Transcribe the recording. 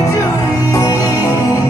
Juhi.